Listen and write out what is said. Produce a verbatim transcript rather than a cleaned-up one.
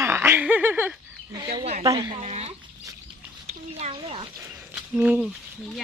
มันจะหวานไปนะ มันยางด้วยเหรอ มี มี